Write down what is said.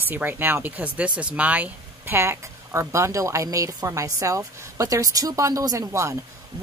See right now, because this is my pack or bundle I made for myself, but there's two bundles in one.